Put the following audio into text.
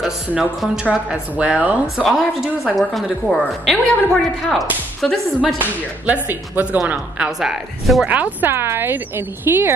A snow cone truck as well. So all I have to do is like work on the decor, and we having a party at the house. So this is much easier. Let's see what's going on outside. So we're outside, and here